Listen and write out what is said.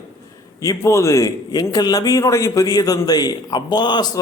இப்போது எங்கள் நபியினுடைய பெரிய தந்தை அப்பாஸ்.